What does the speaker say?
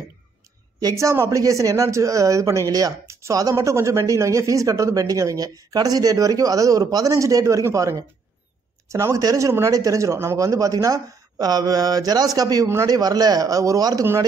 Exam application என்னன்னு இது பண்ணுவீங்க இல்லையா? ஸோ அதை மட்டும் கொஞ்சம் பெண்டிங்கில் வைங்க. ஃபீஸ் கட்டுறது பெண்டிங்கில் வைங்க. கடைசி டேட் வரைக்கும், அதாவது ஒரு 15 டேட் வரைக்கும் பாருங்கள். ஸோ நமக்கு தெரிஞ்சிடும், முன்னாடியே தெரிஞ்சிடும். நமக்கு வந்து பார்த்திங்கன்னா ஜெராக்ஸ் காப்பி முன்னாடியே வரல, ஒரு வாரத்துக்கு முன்னாடி.